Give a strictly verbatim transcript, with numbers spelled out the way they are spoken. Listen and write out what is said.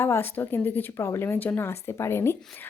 আসতো, কিন্তু কিছু প্রবলেমের জন্য আসতে পারেনি।